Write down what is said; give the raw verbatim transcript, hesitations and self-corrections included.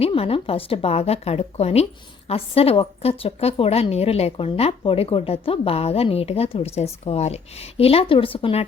మనం ఫస్ట్ బాగా కడుక్కొని అస్సలు ఒక్క చుక్క కూడా నీరు లేకుండా పొడిగుడ్డతో బాగా నీట్గా తుడిచేసుకోవాలి. ఇలా తుడుచుకున్న.